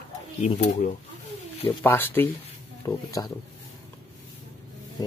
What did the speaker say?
Imbuh yo. Ya pasti tuh pecah tuh.